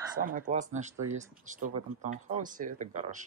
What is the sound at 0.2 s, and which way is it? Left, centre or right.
Speech, right.